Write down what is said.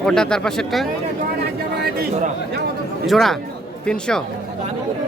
ওটা তার পাশেরটা জোড়া 300।